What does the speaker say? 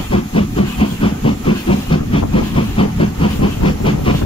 (no speech)